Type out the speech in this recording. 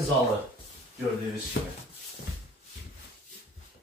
Zalı gördüyünüz kimi.